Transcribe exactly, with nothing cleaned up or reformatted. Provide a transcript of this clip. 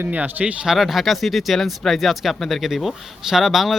নিয়ে আসছি। সারা Dhaka city challenge প্রাইজে আজকে আপনাদেরকে দিব। সারা বাংলাদেশ।